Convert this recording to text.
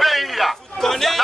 Peyi a.